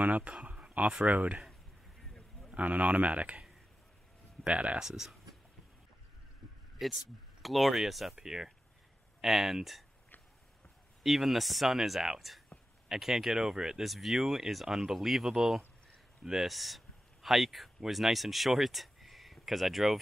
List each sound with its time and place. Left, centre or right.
0.0 s speech: right
0.3 s a sound: right
1.0 s speech: right
2.5 s speech: right
4.5 s speech: right
4.7 s speech: centre
6.8 s speech: centre
11.0 s speech: centre
13.8 s speech: centre